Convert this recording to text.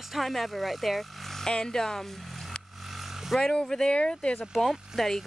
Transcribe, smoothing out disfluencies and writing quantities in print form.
Time ever right there. And right over there, there's a bump that he